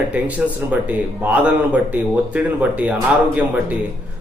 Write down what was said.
టెన్షన్స్ని బట్టి, బాధలను బట్టి, ఒత్తిడిని బట్టి, అనారోగ్యం బట్టి.